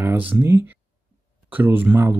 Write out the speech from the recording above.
Prazni, kroz malu.